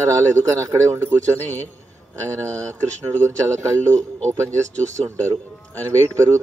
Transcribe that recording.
రాలేదు, కానీ అక్కడే ఉండి కూర్చొని ఆయన కృష్ణుడి గురించి అలా కళ్ళు ఓపెన్ చేసి చూస్తూ ఉంటారు. ఆయన వెయిట్ పెరుగుతూ.